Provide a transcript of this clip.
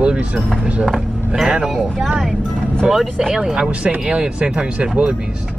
Wildebeest is an animal. Done. So why would you say alien? I was saying alien at the same time you said wildebeest.